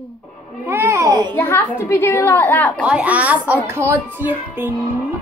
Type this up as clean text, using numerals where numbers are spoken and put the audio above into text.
Hey! You have to be doing like that. I am. I can't see a thing.